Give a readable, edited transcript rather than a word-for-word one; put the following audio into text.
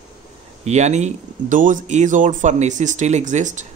यानी those age old furnaces still exist.